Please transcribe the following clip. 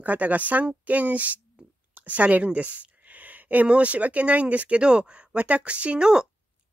方が散見されるんです。申し訳ないんですけど、私の